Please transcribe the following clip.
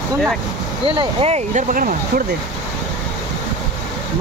सुन ना, ये ले, ए इधर पकड़ ना, छोड़ दे।